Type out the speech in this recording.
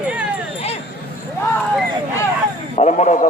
13వ.